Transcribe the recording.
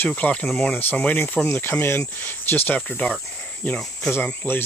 2 o'clock in the morning, so I'm waiting for them to come in just after dark, you know, because I'm lazy.